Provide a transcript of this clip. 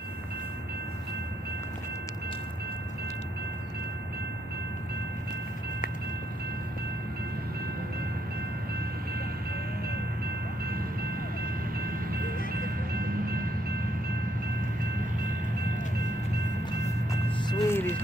Sweet.